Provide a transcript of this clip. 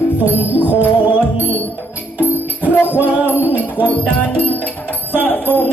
สมควร เพราะความกดดัน สะสม